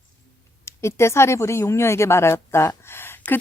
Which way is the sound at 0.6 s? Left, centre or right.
Left.